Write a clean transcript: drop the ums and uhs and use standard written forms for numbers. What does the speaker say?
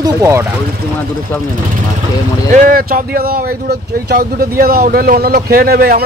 পরোটা। দুটো চপ নিয়ে নেবো, খেয়ে মরে। এ চপ দিয়ে দাও, এই চপ দুটো দিয়ে দাও, নইলে অন্য লোক খেয়ে নেবে। আমরা।